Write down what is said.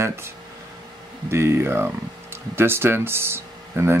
The distance, and then